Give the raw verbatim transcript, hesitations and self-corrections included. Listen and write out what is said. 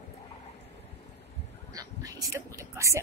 No, ei sitä kuitenkaan se.